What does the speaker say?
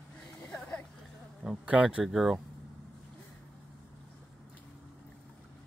I'm country girl.